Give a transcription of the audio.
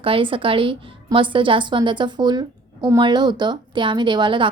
सकाळी सकाळी मस्त जास्वंदाचं फूल उमललं होतं, ते आम्ही देवाला.